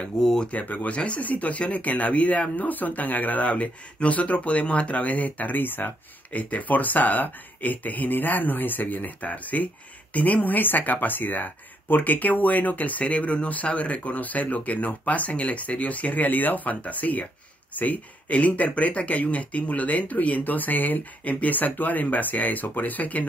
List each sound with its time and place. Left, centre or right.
0.2 s speech: centre
0.5 s speech: left